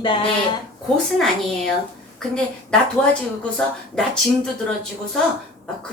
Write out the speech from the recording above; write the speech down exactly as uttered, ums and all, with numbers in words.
네, 곧은 아니에요. 근데 나 도와주고서 나 짐도 들어주고서 막.